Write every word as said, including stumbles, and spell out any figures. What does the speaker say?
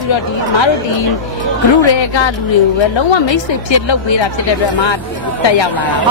ပြီးတော့ဒီအမားတို့ဒီ group တွေကလူတွေကိုပဲလုံးဝမိတ်ဆွေဖြစ်လုပ်ပေးတာဖြစ်တဲ့အတွက်အမတက်ရောက်လာတာ။